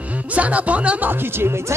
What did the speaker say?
Stand up on the market, we.